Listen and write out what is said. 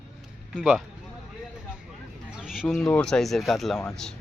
বাহ, সুন্দর সাইজের কাতলা মাছ।